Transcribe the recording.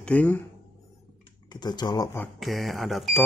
Kita colok pakai adaptor.